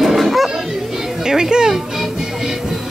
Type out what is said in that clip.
Oh, here we go.